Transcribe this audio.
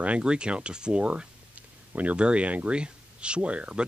Angry, count to 4. When you're very angry, swear, but